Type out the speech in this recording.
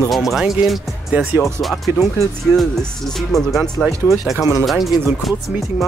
Raum reingehen. Der ist hier auch so abgedunkelt. Hier sieht man so ganz leicht durch. Da kann man dann reingehen, so ein Kurzmeeting machen.